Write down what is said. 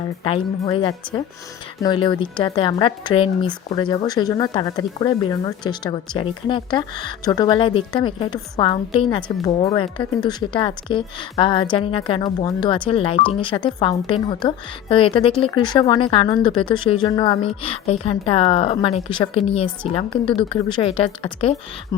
Time হয়ে যাচ্ছে, নইলে ওদিকটাতে আমরা ট্রেন মিস করে যাব, সেই জন্য তাড়াতাড়ি করে বেরোনোর চেষ্টা করছি। আর এখানে একটা ছোটোবেলায় দেখতাম এখানে একটা ফাউন্টেন আছে বড় একটা, কিন্তু সেটা আজকে জানি না কেন বন্ধ আছে। লাইটিংয়ের সাথে ফাউন্টেন হতো, তো এটা দেখলে কৃষক অনেক আনন্দ পেত, সেই জন্য আমি এইখানটা মানে কৃষককে নিয়ে এসেছিলাম। কিন্তু দুঃখের বিষয় এটা আজকে